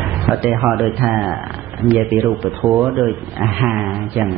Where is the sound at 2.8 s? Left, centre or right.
Centre.